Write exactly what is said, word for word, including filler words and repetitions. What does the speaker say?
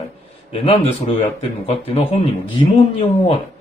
で、なんでそれをやってるのかっていうのは本人も疑問に思わない。